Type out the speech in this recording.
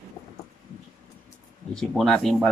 Alisin po natin yung